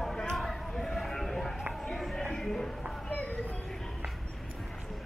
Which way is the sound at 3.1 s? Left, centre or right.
Left.